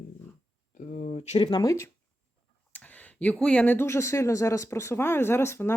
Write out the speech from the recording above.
Чарівна мить, яку я не дуже сильно зараз просуваю. Зараз вона.